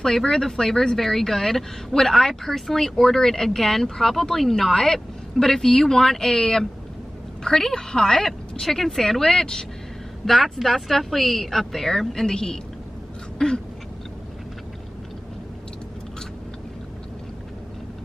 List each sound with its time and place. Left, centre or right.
0.0 s speech: centre
10.2 s speech: centre
13.4 s a sound: centre